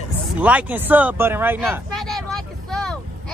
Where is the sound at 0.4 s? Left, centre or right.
Centre.